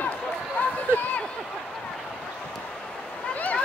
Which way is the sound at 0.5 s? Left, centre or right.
Left.